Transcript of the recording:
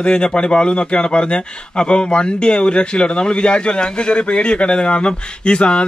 കഴിഞ്ഞാൽ പണി പാളൂന്നൊക്കെയാണ് പറഞ്ഞത്. അപ്പം വണ്ടി ഒരു രക്ഷയില്ല. നമ്മൾ വിചാരിച്ചു, ഞങ്ങൾക്ക് ചെറിയ പേടിയൊക്കെ ഉണ്ടായിരുന്നു. കാരണം ഈ സാധനം.